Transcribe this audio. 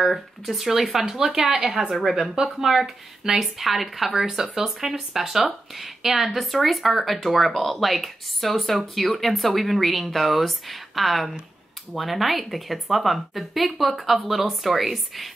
Just really fun to look at. It has a ribbon bookmark, nice padded cover, so it feels kind of special. And the stories are adorable, like so, so cute. And so we've been reading those one a night. The kids love them. The Big Book of Little Stories.